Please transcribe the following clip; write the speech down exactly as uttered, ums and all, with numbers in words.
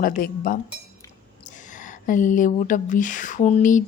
দেখবা। লেবুটা ভীষণই।